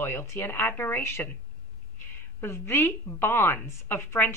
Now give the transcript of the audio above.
Loyalty and admiration. The bonds of friendship.